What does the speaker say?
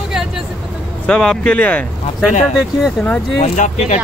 सब आपके लिए आए। सेंटर देखिए सिन्हा जी। पंजाब के।